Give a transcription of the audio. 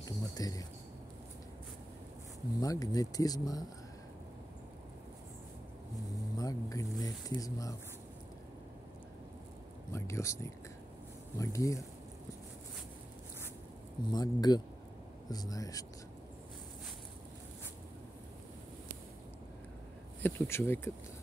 Материя. Магнетизма, магьосник, магия, маг, знаещ. Ето човекът.